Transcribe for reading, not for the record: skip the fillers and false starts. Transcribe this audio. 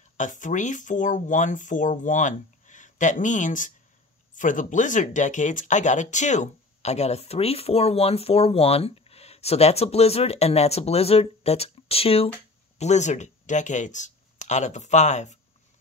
A 3, 4, 1, 4, 1. That means for the blizzard decades, I got a 2. I got a 3, 4, 1, 4, 1. So that's a blizzard, and that's a blizzard. That's 2 blizzard decades out of the 5.